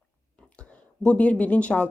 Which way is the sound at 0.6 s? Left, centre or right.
Centre.